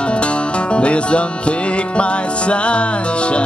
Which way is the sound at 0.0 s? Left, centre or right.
Left.